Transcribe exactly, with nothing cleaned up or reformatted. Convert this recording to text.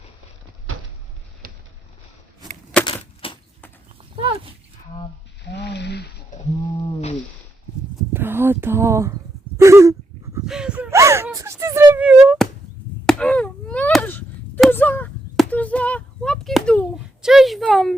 Patrz. Tata. Coś ty zrobiła? Masz! To za, to za łapki w dół. Cześć wam!